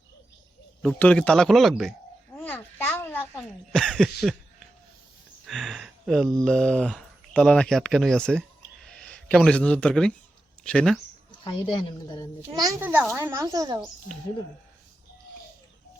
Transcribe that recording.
ঢুকতে হলে কি তালা খোলা লাগবে? না, তাও রাখা নেই। আল্লাহ, তালা নাকি আটকানোই আছে। কেমন হয়েছে নতুন তরকারি? সেই না? খাইয়ে দেখেন এমনি দাঁড়ান। মাংস দাও, আর মাংস দাও। দেবো।